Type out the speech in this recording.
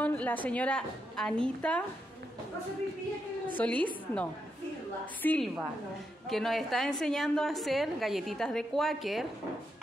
La señora Anita Solís, no, Silva, que nos está enseñando a hacer galletitas de Quaker.